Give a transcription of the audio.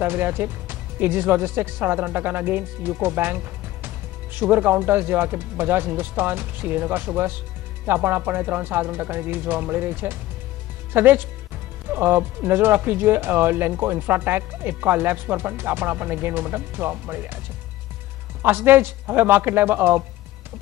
બતાવી રહ્યા છે. એજીસ લોજિસ્ટિક્સ 3.5 ટકાના gains, UCO bank, sugar counters જેવા કે બજાજ હિન્દુસ્તાન, શ્રી રેણુકા શુગર્સ, ત્યાં પણ આપણને 3, 3.5 ટકાની તેજી જોવા મળી રહી છે. સાથે જ નજર રાખવી જોઈએ લેન્કો ઇન્ફ્રાટેક, ઇપ્કા લેબ્સ પર પણ, ત્યાં પણ આપણને ગેઇન મોમેન્ટમ જોવા મળી રહ્યા છે. આ સાથે જ હવે માર્કેટ લાઈવ.